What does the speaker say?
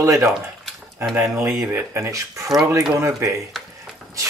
Lid on and then leave it, and it's probably going to be